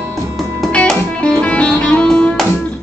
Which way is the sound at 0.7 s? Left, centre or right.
Centre.